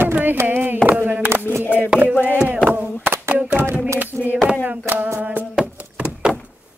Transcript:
My hair, you're gonna miss me everywhere. Oh, you're gonna miss me when I'm gone.